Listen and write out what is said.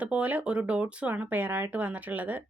അതുപോലെ ഒരു ഡോട്ട്സും ആണ് പെയറായിട്ട് വന്നിട്ടുള്ളത്.